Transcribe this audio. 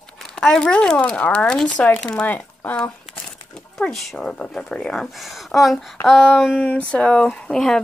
I have really long arms, so I can like, well, pretty sure, but they're pretty long. So we have